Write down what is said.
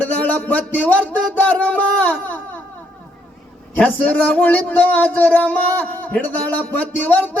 ಹಿಡ್ದಾಳ ಪತಿವರ್ತ ಧರ್ಮ, ಹೆಸರ ಉಳಿತು ಅಜರಮ, ಹಿಡ್ದಾಳ ಪತಿವರ್ತ.